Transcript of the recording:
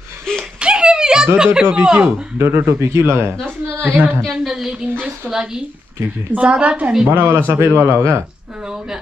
दो दो टोपी क्यों, दो दो टोपी क्यों लगाया? इतना ठंड। क्यान्डल ल्याइदिन्छु यसको लागि। के ज्यादा ठंड। बड़ा वाला सफेद वाला होगा। होगा।